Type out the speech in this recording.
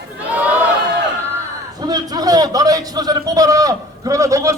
손을 들고 나라의 지도자를 뽑아라. 그러나 너가.